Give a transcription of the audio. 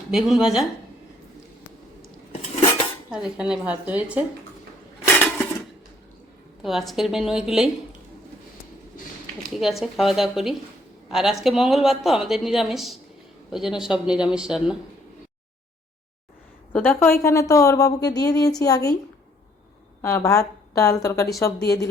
বেগুন ভাজা, আর এখানে ভাত রয়েছে। তো আজকের মেনু এগুলোই। ঠিক আছে, খাওয়া দাওয়া করি। আর আজকে মঙ্গলবার তো আমাদের নিরামিষ, ওই জন্য সব নিরামিষ রান্না। তো দেখো এখানে তো ওর বাবুকে দিয়ে দিয়েছি আগেই, ভাত ডাল তরকারি সব দিয়ে দিলাম।